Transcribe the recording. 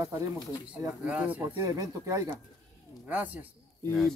Estaremos allá con ustedes, cualquier evento que haya. Gracias. Y